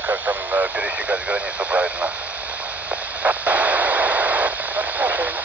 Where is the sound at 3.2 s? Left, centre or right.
Centre.